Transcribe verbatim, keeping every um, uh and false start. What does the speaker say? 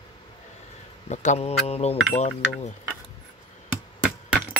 Nó cong luôn một bên luôn rồi.